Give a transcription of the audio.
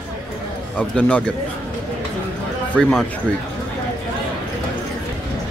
Of the Nugget, Fremont Street.